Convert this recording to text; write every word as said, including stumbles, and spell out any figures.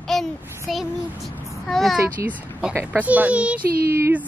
And say me cheese. Hello. And say cheese. Okay, press the button. Cheese.